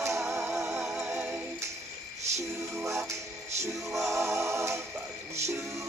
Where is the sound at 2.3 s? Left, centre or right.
Right.